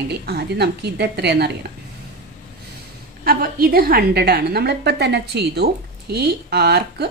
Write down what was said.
ആദ്യം നമുക്ക് ഇത് എത്രയാണെന്ന് അറിയണം. അപ്പോൾ ഇത് 100 ആണ്. നമ്മളിപ്പോൾ തന്നെ ചെയ്തു. ഈ ആർക്ക്.